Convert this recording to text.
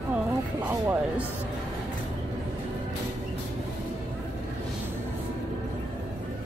Oh, flowers.